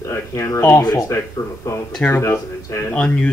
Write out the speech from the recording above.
camera that you would expect from a phone from 2010.